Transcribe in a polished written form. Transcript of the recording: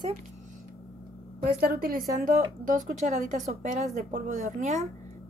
Voy a estar utilizando 2 cucharaditas soperas de polvo de hornear,